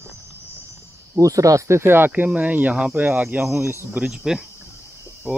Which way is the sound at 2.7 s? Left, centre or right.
Centre.